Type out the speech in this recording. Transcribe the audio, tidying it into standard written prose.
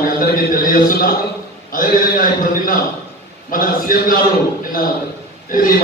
అందరికీ తెలియజేస్తున్నాను. అదేవిధంగా ఇప్పుడు నిన్న మన సీఎం గారు నిన్న ఇది.